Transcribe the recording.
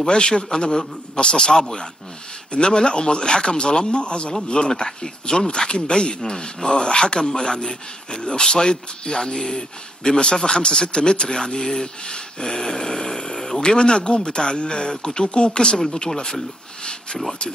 مباشر أنا بستصعبه يعني. إنما لا، هم الحكم ظلمنا، ظلمنا. ظلم تحكيم. ظلم تحكيم بين. حكم يعني ال offside يعني بمسافه 5 6 متر يعني، وجه منها الجون بتاع الكوتوكو وكسب البطولة في الوقت ده.